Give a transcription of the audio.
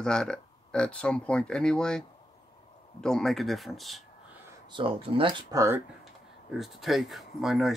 That at some point anyway, don't make a difference. So the next part is to take my nice